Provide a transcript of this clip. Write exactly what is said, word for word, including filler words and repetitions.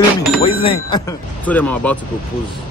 What are you saying? I told them I'm about to propose.